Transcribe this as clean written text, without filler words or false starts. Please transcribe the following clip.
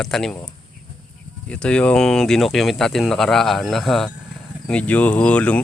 Tanim oh. Ito yung dinocument natin nakaraan na medyo.